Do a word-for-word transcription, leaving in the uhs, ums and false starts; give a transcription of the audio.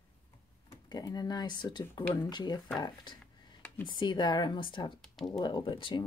Getting a nice sort of grungy effect. You can see there I must have a little bit too much.